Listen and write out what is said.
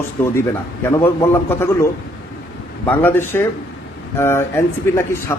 বসতেও দিবে না। কেন বললাম কথাগুলো? বাংলাদেশে এনসিপির নাকি 7